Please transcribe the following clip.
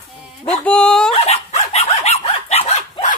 বুবু।